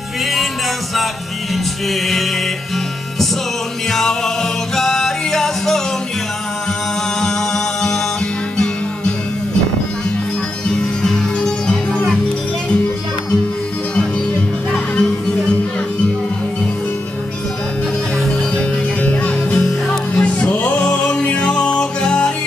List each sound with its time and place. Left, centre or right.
1.5 s music: centre
3.9 s music: centre
7.2 s music: centre
10.7 s music: centre
14.7 s music: centre
18.6 s music: centre